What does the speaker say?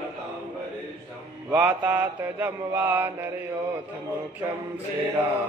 वातात्मजं वानरयोथमुख्यं Shriram.